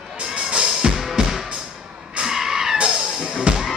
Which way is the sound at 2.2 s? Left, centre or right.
Centre.